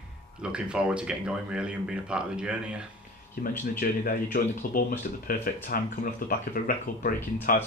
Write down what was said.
Looking forward to getting going really and being a part of the journey. Yeah. You mentioned the journey there. You joined the club almost at the perfect time, coming off the back of a record-breaking title.